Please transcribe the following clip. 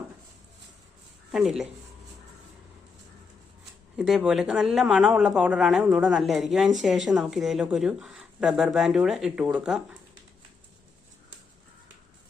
കണ്ടില്ലേ, ഇതേപോലെയൊക്കെ നല്ല മണമുള്ള പൗഡറാണെങ്കിൽ ഒന്നുകൂടെ നല്ലതായിരിക്കും. അതിന് ശേഷം നമുക്കിതിലൊക്കെ ഒരു റബ്ബർ ബാൻഡ് കൂടെ ഇട്ട് കൊടുക്കാം.